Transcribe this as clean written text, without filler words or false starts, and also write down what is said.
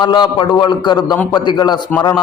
ಪಡುವಳ್ಕರ್ ದಂಪತಿಗಳ ಸ್ಮರಣ.